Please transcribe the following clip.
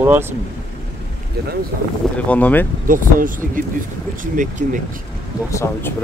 Bo'larsinmi? Kelamiz. Telefon nomer? 93 743 22 22. 93.